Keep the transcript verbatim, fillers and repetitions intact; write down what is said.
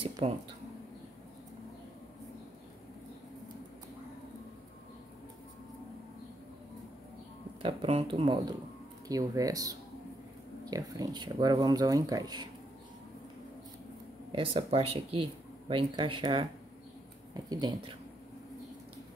Esse ponto. Tá pronto o módulo. Aqui o verso, aqui a frente. Agora vamos ao encaixe. Essa parte aqui vai encaixar aqui dentro.